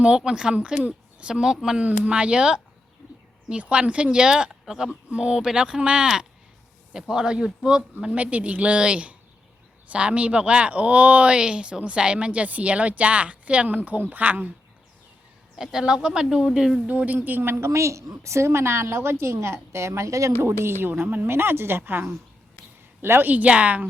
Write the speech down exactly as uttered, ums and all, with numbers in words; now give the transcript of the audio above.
Smoke มัน come ขึ้น smoke มันมาเยอะ มีควันขึ้นเยอะ แล้วก็โมไปแล้วข้างหน้า แต่พอเราหยุดปุ๊บ มันไม่ติดอีกเลย สามีบอกว่า โอ้ย สงสัยมันจะเสียแล้วจ้า เครื่องมันคงพัง แต่เราก็มาดูดูดูจริง ๆ มันก็ไม่ซื้อมานานแล้วก็จริงอะ่ะ แต่มันก็ยังดูดีอยู่นะ มันไม่น่าจะจะพัง แล้วอีกอย่าง